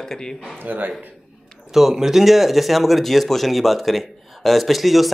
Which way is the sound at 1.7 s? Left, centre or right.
Centre.